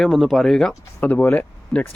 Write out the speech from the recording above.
ഒന്ന് പറയുക. അതുപോലെ നെക്സ്റ്റ്.